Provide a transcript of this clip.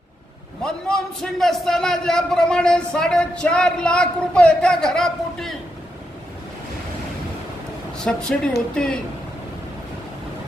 मनमोहन सिंग असताना ज्याप्रमाणे 4.5 लाख रुपये एका घरापोटी सबसिडी होती.